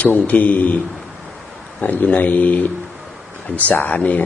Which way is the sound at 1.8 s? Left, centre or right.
Left.